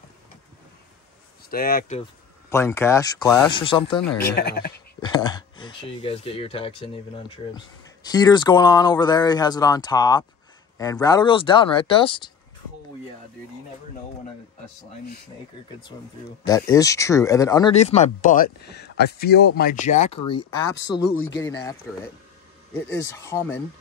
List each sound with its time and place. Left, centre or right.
1.5 s speech: left
2.5 s speech: centre
4.4 s speech: left
5.0 s speech: centre
16.4 s speech: centre
22.8 s speech: centre